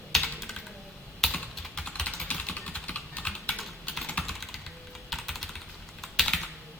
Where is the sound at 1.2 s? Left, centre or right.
Centre.